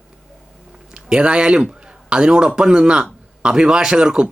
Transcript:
ഏതായാലും അതിനോടൊപ്പം നിന്ന അഭിഭാഷകർക്കും.